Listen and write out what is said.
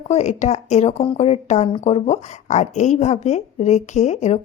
এটা এরকম করে টার্ন করব আর এইভাবে রেখে এরকম।